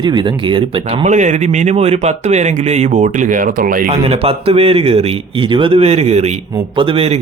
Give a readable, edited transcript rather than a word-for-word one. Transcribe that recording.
ഒരുവിധം കയറി പറ്റി. നമ്മൾ കരുതി മിനിമം ഒരു 10 പേരെങ്കിലും ഈ ബോട്ടിൽ കയറത്തുള്ളായിരിക്കും. അങ്ങനെ 10 പേര് കയറി, 20 പേര് കയറി, 30 പേര്.